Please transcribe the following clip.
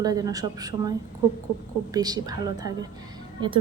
যেন সব সময় খুব খুব খুব বেশি ভালো থাকে। এত।